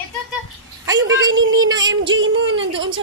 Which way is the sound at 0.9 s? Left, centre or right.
Centre.